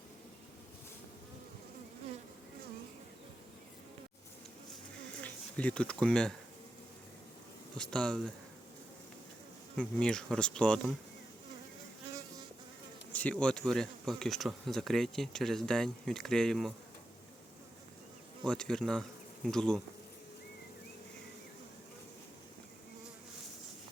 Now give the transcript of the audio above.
Кліточку ми поставили між розплодом. Всі отвори поки що закриті, через день відкриємо отвір на бджолу.